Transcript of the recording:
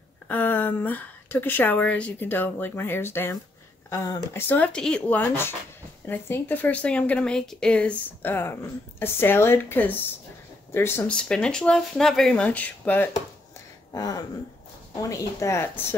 Took a shower, as you can tell, like my hair's damp. I still have to eat lunch, and I think the first thing I'm gonna make is a salad, because there's some spinach left. Not very much, but I want to eat that.